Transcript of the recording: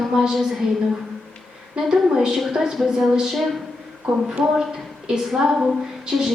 Майже згинув. Не думаю, що хтось би залишив комфорт і славу чи життя.